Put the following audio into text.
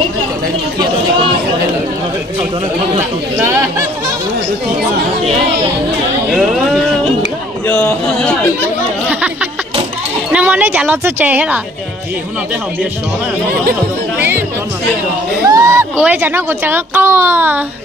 Nag hmo nej cas los txog tsev thiab los? Kuv tsam no kuv tseem qaug.